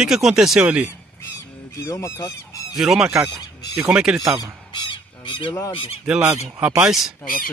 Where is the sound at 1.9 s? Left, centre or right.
Left.